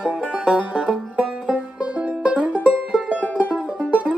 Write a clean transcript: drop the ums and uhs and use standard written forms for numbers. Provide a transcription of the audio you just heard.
(no speech)